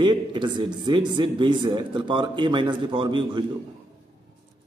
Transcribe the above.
এটা Z, Z Z base এক, তাহলে power a minus b, power বিয়োগ হইল।